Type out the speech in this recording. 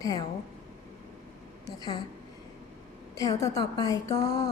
แถว นะคะ แถวต่อๆไปก็